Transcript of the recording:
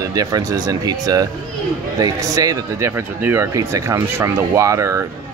The differences in pizza. They say that the difference with New York pizza comes from the water.